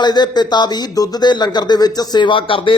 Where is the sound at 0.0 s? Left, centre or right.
Left.